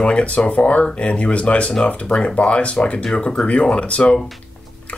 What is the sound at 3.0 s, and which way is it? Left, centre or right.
Speech, centre.